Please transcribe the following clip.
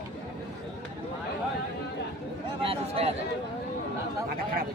মাথা খারাপ।